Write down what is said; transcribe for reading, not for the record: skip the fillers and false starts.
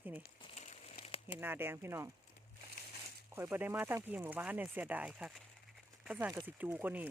ที่นี่ เห็ดนาแดงพี่น้อง ข่อยบ่ได้มาทางพีหมู่บ้านเนี่ยเสียดายคัก คันซั้นก็สิจูกว่านี้